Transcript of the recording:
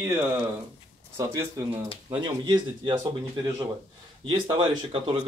И, соответственно, на нем ездить и особо не переживать. Есть товарищи, которые